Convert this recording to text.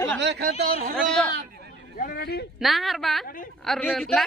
ନା ହାରବା। और।